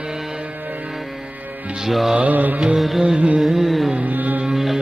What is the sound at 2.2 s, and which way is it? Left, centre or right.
Mantra, right.